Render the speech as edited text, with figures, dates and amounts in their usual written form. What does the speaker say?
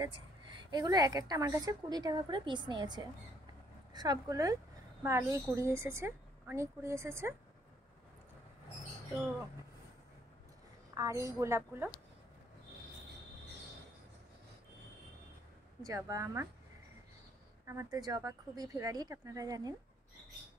আছে। এগুলো এক একটা আমার কাছে 20 টাকা করে পিস নিয়েছে। সবগুলোই ভালোই কুড়ি এসেছে, অনেক কুড়ি এসেছে। তো আর এই গোলাপগুলো জবা, আমার তো জবা খুবই ফেভারিট, আপনারা জানেন।